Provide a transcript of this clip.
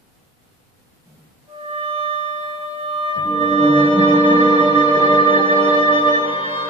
(no speech)